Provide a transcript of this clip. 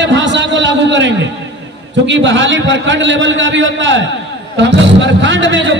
भाषा को लागू करेंगे, क्योंकि बहाली प्रखंड लेवल का भी होता है, तो हम लोग प्रखंड में जो।